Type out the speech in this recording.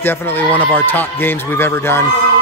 Definitely one of our top games we've ever done.